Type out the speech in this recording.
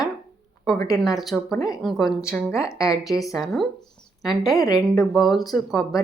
1.5 చొప్పున ఇంకొంచెంగా యాడ్ చేశాను. అంటే 2 బౌల్స్ కొబ్బరి.